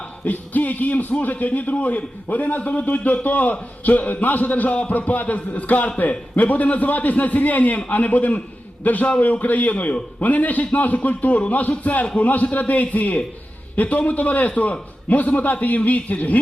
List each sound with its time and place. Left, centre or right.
0.3 s a man's voice: left